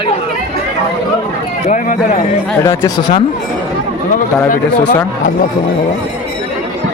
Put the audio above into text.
এটা হচ্ছে শ্মশান, তারাপীঠের শ্মশান।